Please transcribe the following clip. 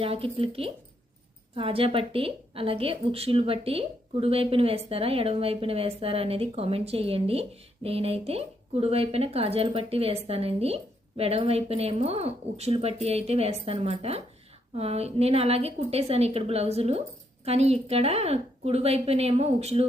జాకెట్లకి కాజా పట్టి అలాగే ఉక్షులు బట్టి కుడివైపున వేస్తారా ఎడమ వైపున వేస్తారా అనేది కామెంట్ చేయండి. నేనైతే కుడివైపున కాజాలు పట్టి వేస్తానండి, ఎడమ వైపునేమో ఉక్షులు పట్టి అయితే వేస్తానమాట. నేను అలాగే కుట్టేశాను ఇక్కడ బ్లౌజులు, కానీ ఇక్కడ కుడివైపునేమో ఉక్షులు.